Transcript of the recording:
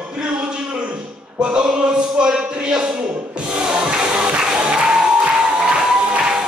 Андрей Владимирович, подо мной асфальт треснул.